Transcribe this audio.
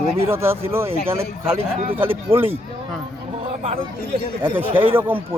গভীরতা ছিল এখানে, খালি শুধু খালি পলি, এত সেই রকম।